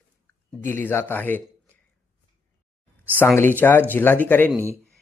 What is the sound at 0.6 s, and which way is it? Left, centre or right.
Speech, left.